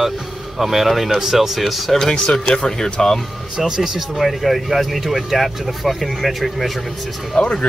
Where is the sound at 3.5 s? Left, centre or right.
Right.